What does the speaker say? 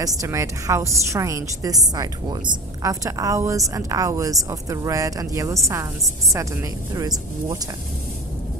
Estimate how strange this sight was. After hours and hours of the red and yellow sands, suddenly there is water.